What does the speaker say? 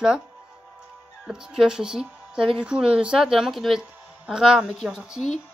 Là. La petite pioche ici. Ça avait du coup ça, de la qui devait être rare mais qui est ressorti.